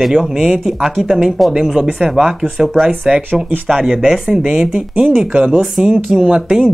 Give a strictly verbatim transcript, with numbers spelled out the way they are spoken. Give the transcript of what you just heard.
Anteriormente, aqui também podemos observar que o seu price action estaria descendente, indicando assim que uma tendência.